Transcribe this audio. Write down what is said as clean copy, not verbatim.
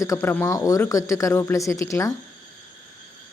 அதுக்கப்புறமா ஒரு கொத்து கருவேப்பிலை சேர்த்திக்கலாம்.